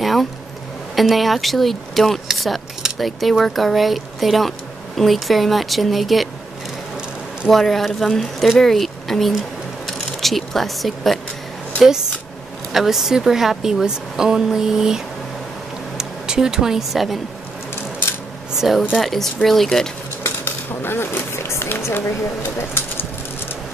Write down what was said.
Now, and they actually don't suck. Like, they work alright. They don't leak very much, and they get water out of them. They're very, I mean, cheap plastic, but this, I was super happy, was only $2.27. So that is really good. Hold on, let me fix things over here a little bit.